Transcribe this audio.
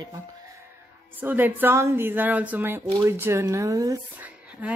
So that's all. These are also my old journals.